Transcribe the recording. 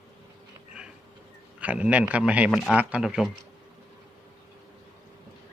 ขันแน่นครับไม่ให้มันอาร์คครับท่านผู้ชม